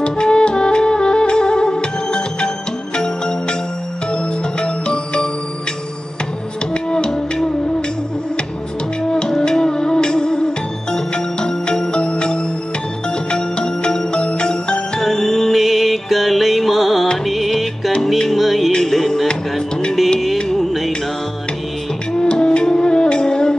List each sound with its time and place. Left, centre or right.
0.0 s music: left
6.7 s music: left
9.4 s music: centre
15.0 s music: centre
20.3 s music: centre
20.6 s music: centre
22.2 s music: left